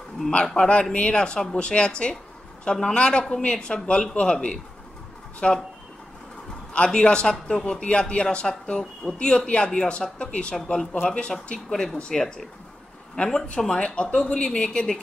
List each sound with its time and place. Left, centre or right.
0.3 s a man's voice: left
6.7 s a man's voice: centre
13.7 s speech: left